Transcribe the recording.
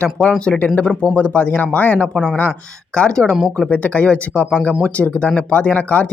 போகலான்னு சொல்லிட்டு ரெண்டு பேரும் போகும்போது பார்த்தீங்கன்னா மாயா என்ன பண்ணுவாங்கன்னா கார்த்தியோட மூக்கில் போய்த்து கையை வச்சு பார்ப்பாங்க, மூச்சு இருக்குதான்னு. பார்த்தீங்கன்னா கார்த்தி.